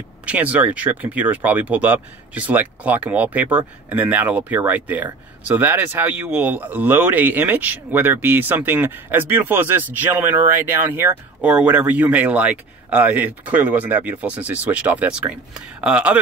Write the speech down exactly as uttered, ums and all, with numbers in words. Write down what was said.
Chances are your trip computer is probably pulled up. Just select clock and wallpaper, and then that'll appear right there. So that is how you will load a image, whether it be something as beautiful as this gentleman right down here, or whatever you may like. Uh, it clearly wasn't that beautiful since it switched off that screen. Uh, other